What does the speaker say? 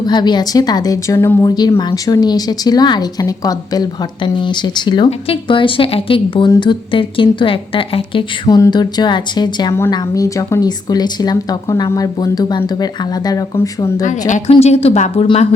ভাবি আছে তাদের জন্য মুরগির মাংস নিয়ে এসেছিল, আর এখানে কদবেল ভর্তা নিয়ে এসেছিল। এক এক বয়সে এক এক বন্ধুত্বের কিন্তু একটা এক এক সৌন্দর্য আছে। যেমন আমি যখন স্কুলে ছিলাম তখন আমার বন্ধু বান্ধবের আলাদা রকম সৌন্দর্য। এখন যেহেতু বাবুর মা